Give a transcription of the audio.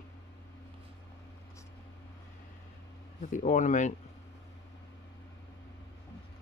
The ornament.